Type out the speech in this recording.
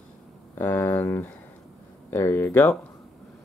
And there you go.